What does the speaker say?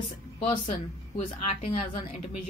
This person who is acting as an intermediary.